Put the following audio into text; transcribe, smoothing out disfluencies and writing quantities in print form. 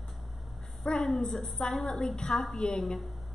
Friends silently copying.